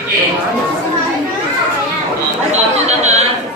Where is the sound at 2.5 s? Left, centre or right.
Right.